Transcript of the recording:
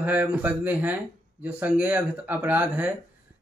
है मुकदमे हैं जो संज्ञेय अपराध है।